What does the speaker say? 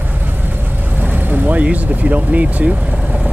And why use it if you don't need to?